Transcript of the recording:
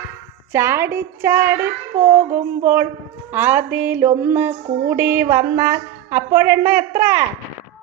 ചാടിച്ചാടി പോകുമ്പോൾ അതിലൊന്ന് കൂടി വന്നാൽ അപ്പോഴെണ്ണം എത്ര?